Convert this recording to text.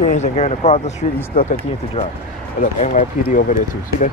Changed and going across the street, he still continues to drive. But look, NYPD over there too. See that?